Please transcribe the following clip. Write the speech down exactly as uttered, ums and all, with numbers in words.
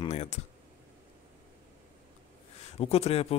Гнид. Вкотре я.